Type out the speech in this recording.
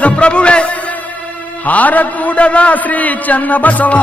ಪ್ರಭುವೇ ಹಾರಕೂಡದ ಶ್ರೀ ಚನ್ನಬಸವ.